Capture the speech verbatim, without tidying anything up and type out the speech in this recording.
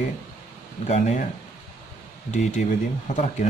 ඝනය dt බෙදීම හතරක් කියන.